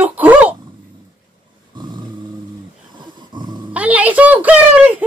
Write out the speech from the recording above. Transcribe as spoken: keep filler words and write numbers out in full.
Yuko! Ala, isugar!